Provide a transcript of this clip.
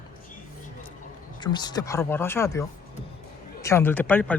좀 있을 때 바로 말하셔야 돼요. 키 안 들 때 빨리빨리.